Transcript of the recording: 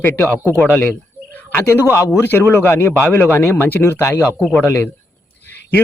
పెట్టే హక్కు కూడా లేదు. అంతెందుకు, ఆ ఊరి చెరువులో కానీ బావిలో కానీ మంచినీరు తాగే హక్కు కూడా లేదు. ఈ